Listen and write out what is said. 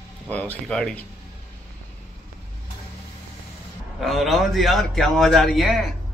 और उसकी गाड़ी। राम राम जी यार, क्या मौज आ रही है।